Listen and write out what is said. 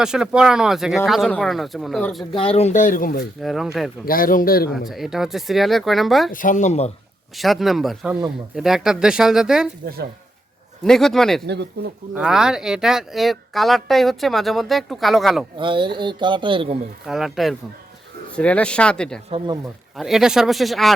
আসলে পরানো আছে, কাজল পরানো আছে মনে হয়। ওর গায়ের রংটা এরকম ভাই। রংটা এরকম। গায়ের রংটা এরকম ভাই। আচ্ছা, এটা হচ্ছে সিরিয়ালের কয় নাম্বার? 7 নম্বর। 7 নাম্বার। 7 নম্বর। এটা একটা দেশাল জাতের। দেশা। নিখুঁত মানের। নিখুঁত, কোনো খুন নাই। আর এটা এর কালারটাই হচ্ছে মাঝে মধ্যে একটু কালো কালো। হ্যাঁ, এই কালারটা এরকম ভাই। কালারটা এরকম। সিরিয়ালের 7 এটা। 7 নম্বর। আর এটা সর্বশেষ 8।